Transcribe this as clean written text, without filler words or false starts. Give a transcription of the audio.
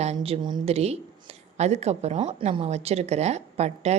5 முந்திரி, அதுக்கப்புறம் நம்ம வச்சுருக்கிற பட்டை,